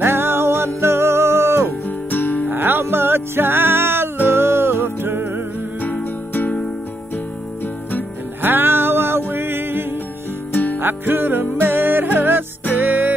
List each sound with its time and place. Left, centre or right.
0.0 s music: right
2.0 s music: left
2.5 s music: right
8.4 s music: right
10.5 s music: left
10.8 s music: right